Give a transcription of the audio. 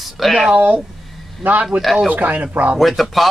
No, not with those kind of problems. With the